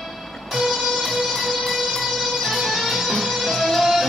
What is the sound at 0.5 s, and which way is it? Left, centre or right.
Music, centre.